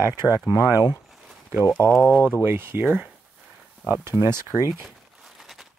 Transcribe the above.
Backtrack a mile, go all the way here up to Mist Creek,